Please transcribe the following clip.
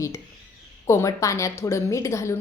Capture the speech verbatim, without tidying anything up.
मीठ. कोमट पाण्यात थोडं मीठ घालून.